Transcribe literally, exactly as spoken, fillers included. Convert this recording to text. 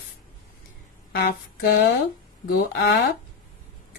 Half curve, go up.